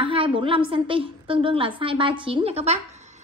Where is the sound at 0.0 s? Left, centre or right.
Centre.